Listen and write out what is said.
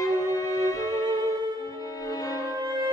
(no speech)